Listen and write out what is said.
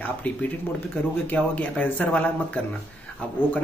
आप repeated mode पे करोगे क्या होगा कि आप आंसर वाला मत करना, आप वो करना।